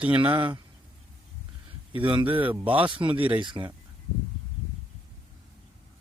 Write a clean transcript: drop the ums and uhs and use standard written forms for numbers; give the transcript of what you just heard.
பார்த்தீங்கன்னா இது வந்து பாஸ்மதி ரைஸுங்க.